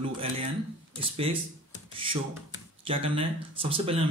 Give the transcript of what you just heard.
WLAN space show। क्या करना है, सबसे पहले।